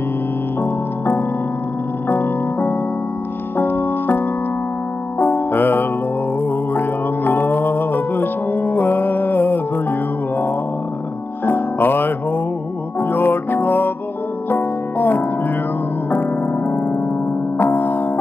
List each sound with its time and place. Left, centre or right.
0.6 s music: left